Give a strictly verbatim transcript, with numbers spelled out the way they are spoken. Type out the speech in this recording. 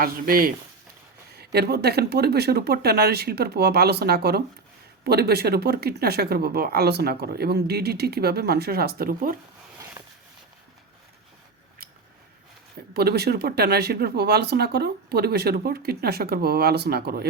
আসবে। এরপর দেখেন, পরিবেশের উপর ট্যানারি শিল্পের প্রভাব আলোচনা করো, পরিবেশের উপর কীটনাশকের প্রভাব আলোচনা করো এবং ডিডিটি কীভাবে মানুষের স্বাস্থ্যের উপর, পরিবেশের উপর ট্যানারি শিল্পের প্রভাব আলোচনা করো, পরিবেশের উপর কীটনাশকের প্রভাব আলোচনা করো।